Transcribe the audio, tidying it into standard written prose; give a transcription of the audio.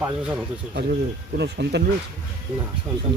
5 বছর হতে চলছে। 5 বছর। কোনো সন্তান রয়েছে? না, সন্তান।